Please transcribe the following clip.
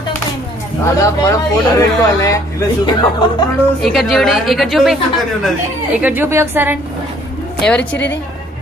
అలా మనం ఫోటో పెట్టుకోవాలి. ఇక్కడ చూడు, ఇక్కడ చూపి, ఇక్కడ చూపి ఒకసారి. ఎవరిచ్చిర్రు ఇది?